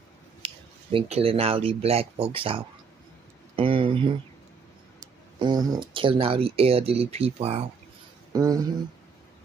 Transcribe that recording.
Been killing all these black folks off. Mm-hmm. Mm-hmm. Killing all these elderly people off. Mm-hmm.